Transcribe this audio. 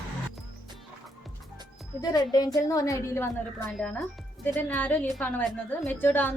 ഇത് red Angel എന്ന് പറഞ്ഞ ഐഡിയിൽ വന്ന ഒരു പ്ലാന്റ് ആണ്. ഇതിന്റെ നാരോ ലീഫാണ് വരുന്നത്. മെച്ചൂർഡ്.